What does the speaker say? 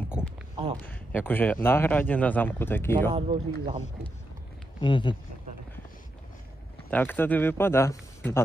Ano. Jakože na hradě, na zámku taky, Na jo? nádvoří zámku. Mhm. Tak tady vypadá.